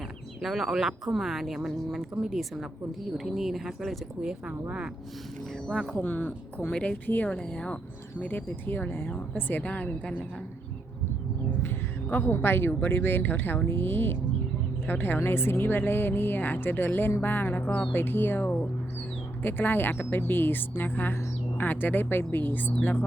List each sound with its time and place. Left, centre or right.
0.4 s speech: centre
4.2 s speech: centre
5.6 s speech: centre
6.0 s speech: left
6.7 s a woman's voice: centre
8.2 s a woman's voice: left
12.0 s speech: left
15.2 s speech: left